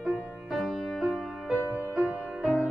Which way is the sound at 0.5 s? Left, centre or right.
Centre.